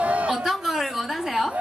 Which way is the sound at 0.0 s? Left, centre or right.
Right.